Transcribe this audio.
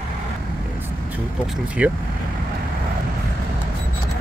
There's two Torx screws here.